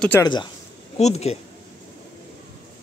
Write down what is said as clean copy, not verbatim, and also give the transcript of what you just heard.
तू चढ़ जा कूद के।